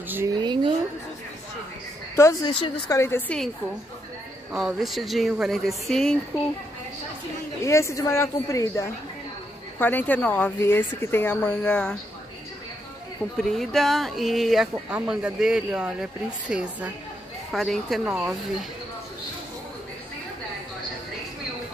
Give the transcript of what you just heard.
Vestidinho. Todos os vestidos 45? Ó, vestidinho 45. E esse de manga comprida? 49. Esse que tem a manga comprida e a manga dele, olha, princesa, 49.